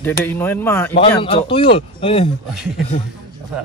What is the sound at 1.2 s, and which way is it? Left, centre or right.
Speech, centre.